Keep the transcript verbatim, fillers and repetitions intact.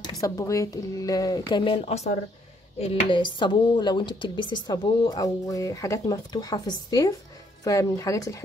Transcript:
التصبغات، كمان اثر الصابو لو انت بتلبسي الصابو أو حاجات مفتوحة في الصيف، فمن الحاجات الحلوة.